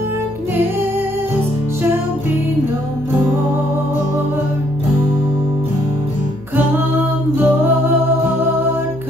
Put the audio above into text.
Darkness shall be no more. Come, Lord.